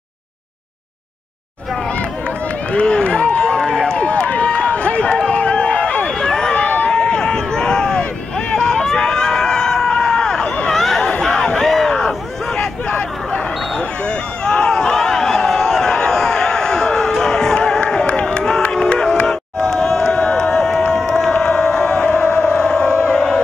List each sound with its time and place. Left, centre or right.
2.7 s run: left
4.0 s run: left
6.1 s run: centre
10.7 s chatter: centre
11.2 s crowd: centre
12.5 s hubbub: left
13.7 s a sound: left
18.7 s music: centre
19.2 s crowd: centre